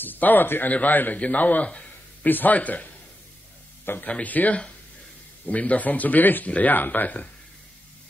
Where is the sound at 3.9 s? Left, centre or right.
Left.